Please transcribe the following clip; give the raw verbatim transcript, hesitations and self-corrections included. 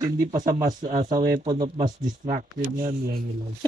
Hindi pa sa mass, ah, sa weapon of mass destruction yun. Level.